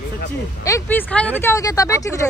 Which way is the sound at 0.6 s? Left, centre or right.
Centre.